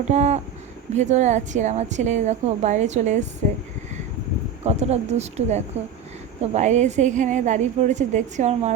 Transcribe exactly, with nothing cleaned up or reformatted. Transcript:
ওটা ভেতরে আছি আর আমার ছেলে দেখো বাইরে চলে এসছে, কতটা দুষ্টু দেখো। তো বাইরে এসে এখানে দাঁড়িয়ে পড়েছে, দেখছে আমার মা।